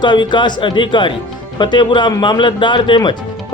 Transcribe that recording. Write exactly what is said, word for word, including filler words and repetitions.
વિકાસ અધિકારી, ફતેપુરા મામલતદાર તેમજ